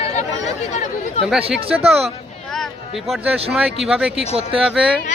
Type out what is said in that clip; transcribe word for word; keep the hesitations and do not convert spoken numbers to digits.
তোমরা শিখছো তো বিপর্যয়ের সময় কিভাবে কি করতে হবে?